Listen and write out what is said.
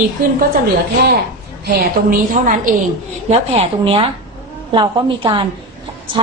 ดีขึ้นก็จะเหลือแค่แผลตรงนี้เท่านั้นเอง แล้วแผลตรงเนี้ย เราก็มีการ ใช้